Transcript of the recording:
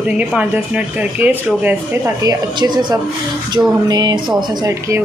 देंगे 5-10 मिनट करके slow gas पे, ताकि अच्छे से सब जो हमने सॉसेस ऐड किए।